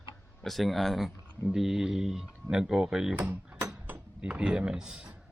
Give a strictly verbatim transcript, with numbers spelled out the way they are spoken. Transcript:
Kasi ano, hindi nag-okay yung D P M S.